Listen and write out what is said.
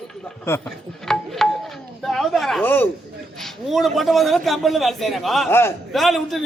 அவதாரா. ஓ. மூணு பொட்டை பசங்க கம்பெனில வேலை செய்யறாங்க. ஆ. வேலை விட்டு.